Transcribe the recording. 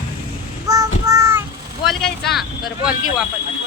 Ball घ्यायचा? बरं, ball घेऊ आपण.